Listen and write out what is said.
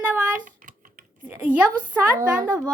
Var. Ya bu saat bende var.